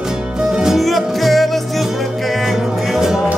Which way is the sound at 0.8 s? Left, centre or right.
Centre.